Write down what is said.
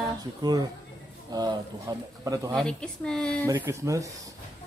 Syukur Tuhan kepada Tuhan. Merry Christmas. Merry Christmas.